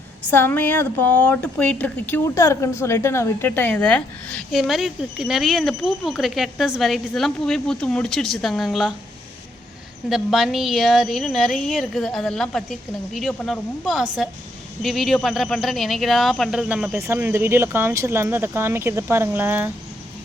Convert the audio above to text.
செம்மையாக அது பாட்டு போயிட்டுருக்கு, க்யூட்டாக இருக்குன்னு சொல்லிட்டு நான் விட்டுட்டேன் இதை. இது மாதிரி நிறைய இந்த பூ பூக்கிற கேக்டஸ் வெரைட்டிஸ் எல்லாம் பூவே பூத்து முடிச்சிடுச்சு தங்கங்களா. இந்த பனி இயர் இன்னும் நிறைய இருக்குது. அதெல்லாம் பற்றி எனக்கு வீடியோ பண்ணால் ரொம்ப ஆசை. இப்படி வீடியோ பண்ணுறேன்னு எனக்குடா பண்ணுறது, நம்ம பேசாமல் இந்த வீடியோவில் காமிச்சிடலான்னு அதை காமிக்கிறது பாருங்களேன்.